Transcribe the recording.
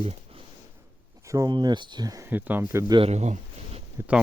В цьому місці і там під деревом. І там.